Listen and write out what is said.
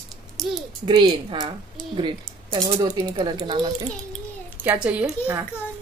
Green, हाँ green. तो वो दो तीन ही कलर के नाम आते हैं। क्या चाहिए? हाँ।